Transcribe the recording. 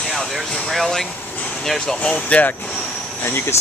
Now there's the railing, and there's the whole deck, and you can